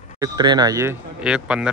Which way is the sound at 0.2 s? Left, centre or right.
Centre.